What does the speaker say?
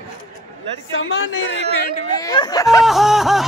लड़के समा नहीं रही पेंट में।